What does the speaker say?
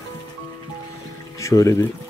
Şöyle bir